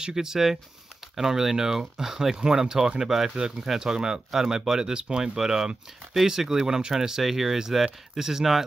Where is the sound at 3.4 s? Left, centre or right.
Centre.